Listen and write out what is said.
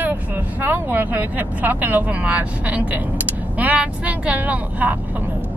Somewhere because they kept talking over my thinking. When I'm thinking, don't talk to me.